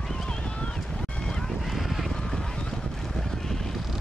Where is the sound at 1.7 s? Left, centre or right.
Centre.